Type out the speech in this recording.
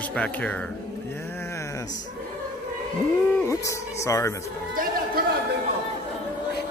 Back here. Yes. Ooh, oops. Sorry, Miss Miller.